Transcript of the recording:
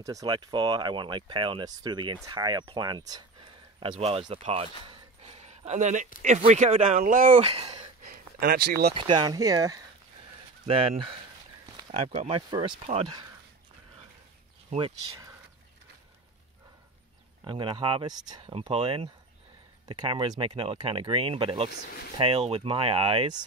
To select for, I want like paleness through the entire plant as well as the pod. And then if we go down low and actually look down here, then I've got my first pod, which I'm gonna harvest and pull in. The camera is making it look kind of green, but it looks pale with my eyes.